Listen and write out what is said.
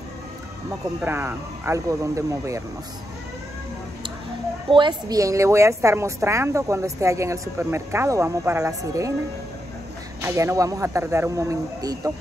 Vamos a comprar algo donde movernos. Pues bien, le voy a estar mostrando cuando esté allá en el supermercado. Vamos para La Sirena. Allá no vamos a tardar un momentito.